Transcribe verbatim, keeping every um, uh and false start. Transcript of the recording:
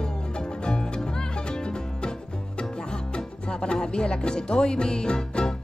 Jaha, saapa nähdä vieläkö se toimii.